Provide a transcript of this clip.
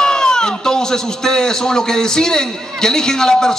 Entonces ustedes son los que deciden y eligen a la persona.